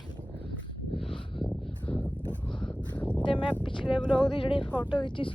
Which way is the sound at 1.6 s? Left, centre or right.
Centre.